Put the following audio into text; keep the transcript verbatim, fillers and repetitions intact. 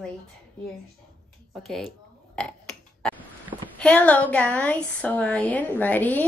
Late here. Okay. Hello guys, so I am ready.